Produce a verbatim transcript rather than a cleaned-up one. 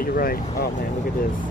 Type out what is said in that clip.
You're right. Oh man, look at this.